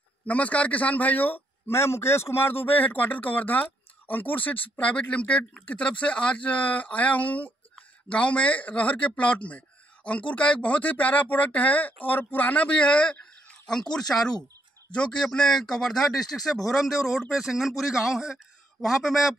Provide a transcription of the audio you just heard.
नमस्कार किसान भाइयों, मैं Mukesh Kumar Dubey, headquarter Kawardha, Ankur seeds private limited की तरफ से आज आया हूँ गांव में रहर के प्लॉट में। अंकुर का एक बहुत ही प्यारा प्रोडक्ट है और पुराना भी है, अंकुर चारू, जो कि अपने कवर्धा डिस्ट्रिक्ट से भोरमदेव रोड पे सिंघनपुरी गांव है, वहां पे मैं।